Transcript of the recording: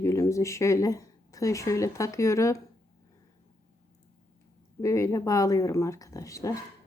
Gülümüzü şöyle tığı şöyle takıyorum. Böyle bağlıyorum arkadaşlar.